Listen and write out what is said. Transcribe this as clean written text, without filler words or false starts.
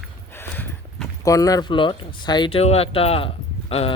Corner plot, সাইডেও একটা।